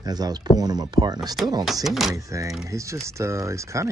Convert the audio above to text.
As I was pulling him apart, and I still don't see anything. He's just, he's kind of